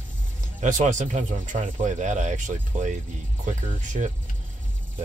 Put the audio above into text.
That's why sometimes when I'm trying to play that, I actually play the quicker ship.